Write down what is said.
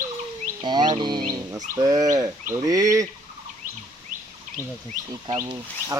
আস্তে ধরি। তুই খাবো। আর।